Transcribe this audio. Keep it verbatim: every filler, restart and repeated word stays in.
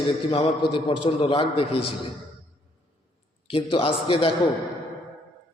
তুমি আমার প্রতি প্রচণ্ড রাগ দেখিয়েছিলে, কিন্তু আজকে দেখো।